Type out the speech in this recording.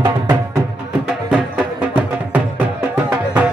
(no speech)